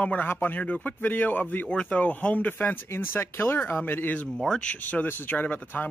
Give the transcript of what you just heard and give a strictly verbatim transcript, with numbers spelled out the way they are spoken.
I'm gonna hop on here and do a quick video of the Ortho Home Defense Insect Killer. Um, it is March, so this is right about the time.